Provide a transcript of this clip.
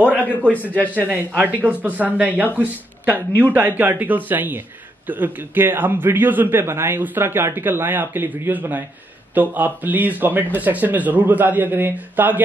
और अगर कोई सजेशन है, आर्टिकल्स पसंद है या कुछ न्यू टाइप के आर्टिकल्स चाहिए तो कि हम वीडियोस उन पे बनाएं, उस तरह के आर्टिकल लाएं, आपके लिए वीडियोस बनाएं, तो आप प्लीज कमेंट में सेक्शन में जरूर बता दिया करें, ताकि।